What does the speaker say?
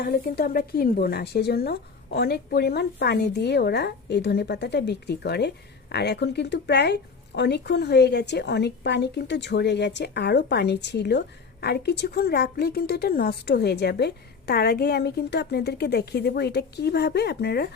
তাহলে কিন্তু আমরা কিনবো না। সেজন্য অনেক পরিমাণ পানি দিয়ে ওরা এই ধনেপাতাটা বিক্রি করে। আর এখন কিন্তু প্রায় অনেকক্ষণ হয়ে গেছে, অনেক পানি কিন্তু ঝরে গেছে, আরও পানি ছিল। আর কিছুক্ষণ রাখলেই কিন্তু এটা নষ্ট হয়ে যাবে। তার আগেই আমি কিন্তু আপনাদেরকে দেখিয়ে দেবো এটা কিভাবে আপনারা